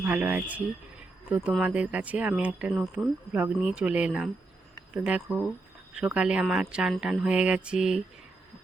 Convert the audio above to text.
ভালো আছি। তো তোমাদের কাছে আমি একটা নতুন ব্লগ নিয়ে চলে এলাম। তো দেখো, সকালে আমার চান টান হয়ে গেছে।